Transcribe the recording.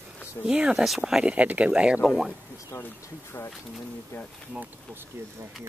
So yeah, that's right. It had to go airborne. It started two tracks, and then you've got multiple skids right here.